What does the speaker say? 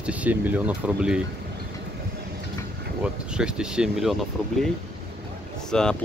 7 миллионов рублей. Вот, 6,7 миллионов рублей за